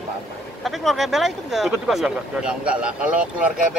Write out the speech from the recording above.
Tapi keluarga Bella ikut nggak? Ikut juga ya enggak? Ya enggak lah. Kalau keluarga